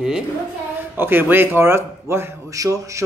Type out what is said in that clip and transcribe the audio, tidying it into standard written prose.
Okay. Okay, wait, Taurus. What? Show.